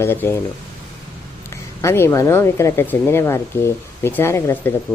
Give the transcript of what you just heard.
కలుగజేయును. అవి మనోవికలత చెందిన వారికి, విచారగ్రస్తులకు.